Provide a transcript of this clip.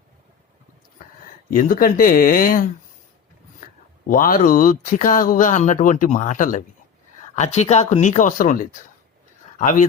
ఎందుకంటే వారు చికాకుగా అన్నటువంటి మాటలు అవి. ఆ చికాకు నీకు అవసరం లేదు. ఆ.